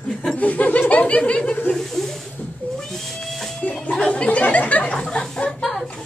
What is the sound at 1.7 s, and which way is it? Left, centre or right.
Speech, centre.